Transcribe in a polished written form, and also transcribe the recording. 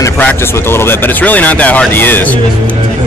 To practice with a little bit, but it's really not that hard to use.